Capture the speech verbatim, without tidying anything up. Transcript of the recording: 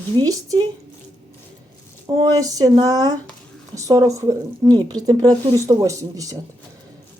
двісті. Ось на сорок хвилин. Ні, при температурі сто вісімдесят.